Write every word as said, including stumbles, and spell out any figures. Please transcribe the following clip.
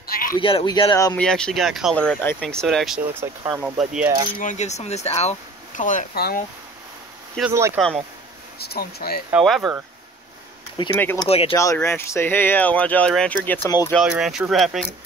We got it. We got it. Um, we actually got to color it, I think, so it actually looks like caramel. But yeah. Do you want to give some of this to Al? Call it caramel. He doesn't like caramel. Just tell him try it. However, we can make it look like a Jolly Rancher. Say, hey, yeah, I want a Jolly Rancher. Get some old Jolly Rancher wrapping.